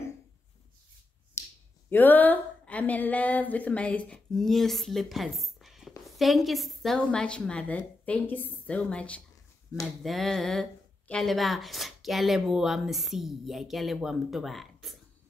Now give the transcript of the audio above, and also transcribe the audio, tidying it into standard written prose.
Yo, I'm in love with my new slippers. Thank you so much, mother. Thank you so much, mother. Ke a leboha Mosia, ke a leboha Motobatsi.